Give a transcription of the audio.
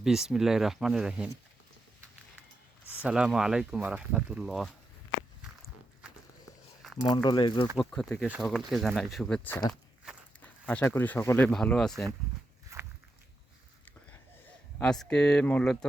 বিসমিল্লাহির রহমানির রহিম। সালামু আলাইকুম রহমতুল্লাহ। মন্ডল এগ্রোর পক্ষ থেকে সকলকে জানাই শুভেচ্ছা। আশা করি সকলে ভালো আছেন। আজকে মূলত